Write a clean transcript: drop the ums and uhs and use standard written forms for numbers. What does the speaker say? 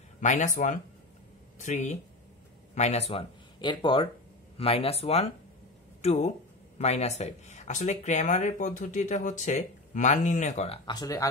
-1 3 -1, এরপর -1 2 -5। আসলে ক্র্যামারের পদ্ধতিটা হচ্ছে মান নির্ণয় করা। আসলে।